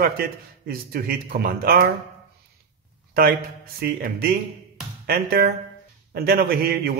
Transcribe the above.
It is to hit Command R, type CMD, enter, and then over here you